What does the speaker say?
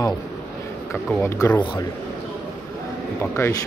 Как его отгрохали. Пока еще.